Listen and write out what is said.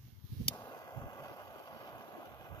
(no speech)